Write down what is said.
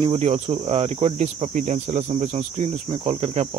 Anybody also record this puppy, then sellers number on screen, उसमें call करके आप।